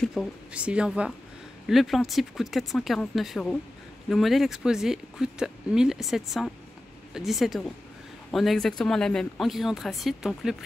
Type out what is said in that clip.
Pour que vous puissiez bien voir. Le plan type coûte 449 €. Le modèle exposé coûte 1717 €. On a exactement la même en gris anthracite, donc le prix.